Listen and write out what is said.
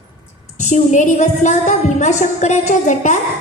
शिवनेरी वसला होता भीमाशंकराच्या जटात.